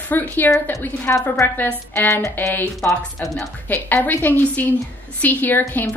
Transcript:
Fruit here that we could have for breakfast and a box of milk. Okay, everything you see here came